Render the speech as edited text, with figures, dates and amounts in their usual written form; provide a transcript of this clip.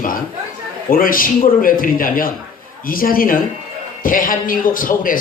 오늘 신고를 왜 드리냐면 이 자리는 대한민국 서울에서.